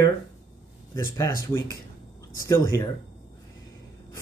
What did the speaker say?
This past week, still here.